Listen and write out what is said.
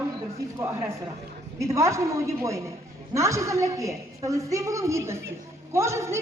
Від російського агресора. Відважні молоді воїни, наші земляки стали символом гідності. Кожен з них.